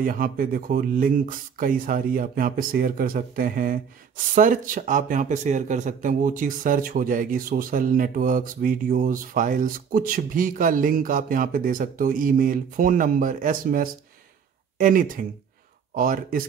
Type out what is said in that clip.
यहाँ पे देखो लिंक्स कई सारी आप यहाँ पे शेयर कर सकते हैं, सर्च आप यहाँ पे शेयर कर सकते हैं, वो चीज़ सर्च हो जाएगी। Social networks, videos, files, कुछ भी का लिंक आप यहाँ पे दे सकते हो, email, phone number, SMS, anything. और इस